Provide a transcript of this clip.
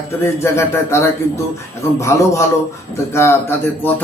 ডাক্তারের জায়গাটায় তারা কিন্তু এখন ভালো ভালো তাদের কথা।